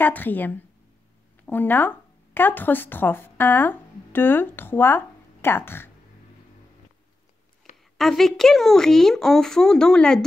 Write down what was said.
Quatrième. On a quatre strophes. 1, 2, 3, 4. Avec quel mot rime enfant dans la